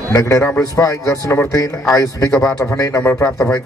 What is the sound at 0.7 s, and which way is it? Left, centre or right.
A man's voice, left.